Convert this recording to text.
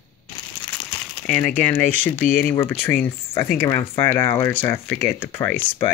And again, they should be anywhere between, I think around $5. I forget the price, but.